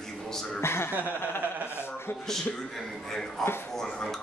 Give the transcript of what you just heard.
Evils that are horrible to shoot and awful and uncomfortable.